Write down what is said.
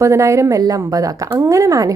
30,000 മെല്ലെ 50 ആക്കുക. അങ്ങനെ.